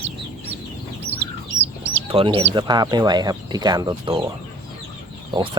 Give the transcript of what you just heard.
ทนเห็นสภาพไม่ไหวครับ พิการโตๆสงส